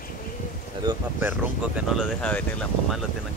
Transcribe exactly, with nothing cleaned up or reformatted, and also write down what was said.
Saludos para Perrunco que no lo deja venir la mamá, lo tiene.